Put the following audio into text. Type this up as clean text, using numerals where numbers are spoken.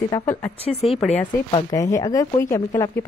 सीताफल अच्छे से ही बढ़िया से पक गए हैं। अगर कोई केमिकल आपके